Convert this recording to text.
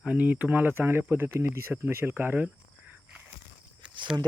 आणि तुम्हाला चांगल्या पद्धतीने दिसत नसेल, कारण संध्या.